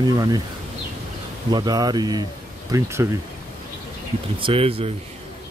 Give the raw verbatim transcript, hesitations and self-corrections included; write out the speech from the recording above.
Smanjivani vladari i prinčevi i princeze.